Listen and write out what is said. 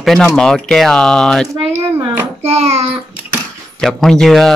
Peb noj mov ua ke os. Cov phooj ywg.